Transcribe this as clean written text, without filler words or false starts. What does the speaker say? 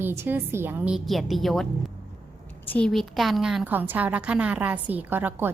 มีชื่อเสียงมีเกียรติยศ ชีวิตการงานของชาวลัคนาราศีกรกฎ